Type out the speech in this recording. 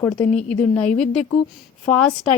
ಕೊಡ್ತೀನಿ. ಇದು ನೈವೇದ್ಯಕ್ಕೂ ಫಾಸ್ಟಾಗಿ.